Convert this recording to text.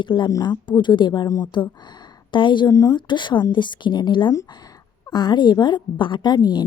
দেখলাম না পুজো দেবার মতো, তাই জন্য একটু সন্দেশ কিনে নিলাম। আর এবার বাটা নিয়ে।